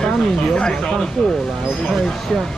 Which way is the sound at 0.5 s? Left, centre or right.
Left.